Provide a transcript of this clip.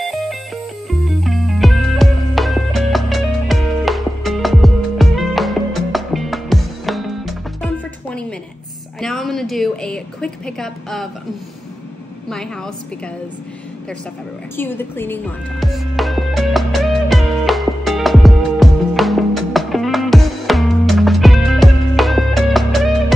On for 20 minutes. Now I'm gonna do a quick pickup of my house because there's stuff everywhere. Cue the cleaning montage.